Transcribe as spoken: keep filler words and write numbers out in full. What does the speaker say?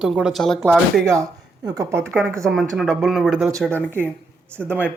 కూడా చాలా క్లారిటీగా ఈ యొక్క పథకానికి సంబంధించిన డబ్బులను విడుదల చేయడానికి సిద్ధమై.